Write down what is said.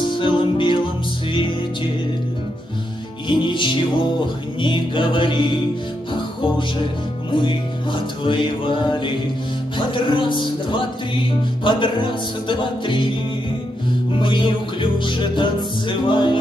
Целом белом свете и ничего не говори, похоже, мы отвоевали. Под раз, два, три, под раз, два, три, мы неуклюже танцевали.